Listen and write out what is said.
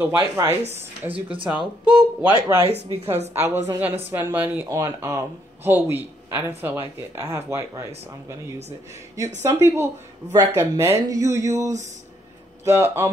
The white rice, as you can tell, boop, white rice, because I wasn't gonna spend money on whole wheat. I didn't feel like it. I have white rice, so I'm gonna use it. Some people recommend you use the